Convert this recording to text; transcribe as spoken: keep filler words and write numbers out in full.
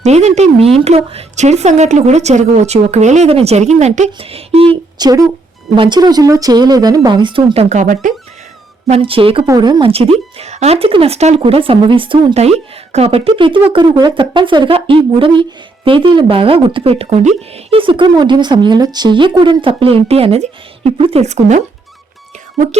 లేదంటే మీ ఇంట్లో చెడు సంఘటనలు కూడా జరగవచ్చు. ఒకవేళ ఏదైనా జరిగిందంటే ఈ చెడు మంచి రోజుల్లో చేయలేదని భావిస్తూ ఉంటాం కాబట్టి మనం చేయకపోవడం మంచిది. ఆర్థిక నష్టాలు కూడా సంభవిస్తూ ఉంటాయి. కాబట్టి ప్రతి ఒక్కరూ కూడా తప్పనిసరిగా ఈ మూడమి తేదీలను బాగా గుర్తుపెట్టుకోండి. ఈ శుక్రమౌఢ్యం సమయంలో చేయకూడని తప్పులు ఏంటి అనేది ఇప్పుడు తెలుసుకుందాం. ముఖ్య.